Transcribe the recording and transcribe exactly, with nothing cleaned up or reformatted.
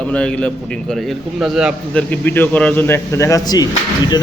আমরা এগুলো পুটিং করে। এরকম না যে আপনাদেরকে ভিডিও করার জন্য একটা দেখাচ্ছি, দুইটা।